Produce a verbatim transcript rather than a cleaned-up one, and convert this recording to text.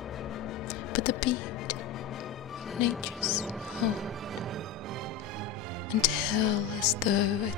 But the beat of nature's heart, until as though a